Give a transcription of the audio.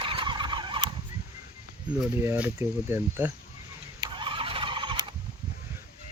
ನೋಡಿ ಯಾವ ರೀತಿ ಹೋಗುತ್ತೆ ಅಂತ.